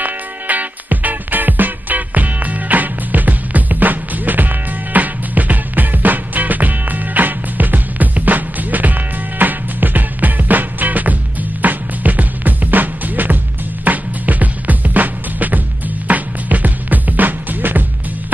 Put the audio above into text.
(no speech)